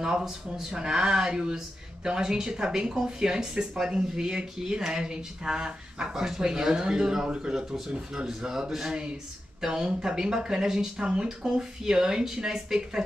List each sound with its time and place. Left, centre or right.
0.0 s speech: centre